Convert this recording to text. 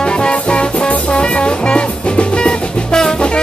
(no speech)